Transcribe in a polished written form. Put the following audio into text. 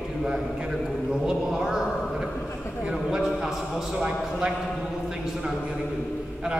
Do I get a granola bar or whatever? You know, what's possible? So I collect the little things that I'm getting, and I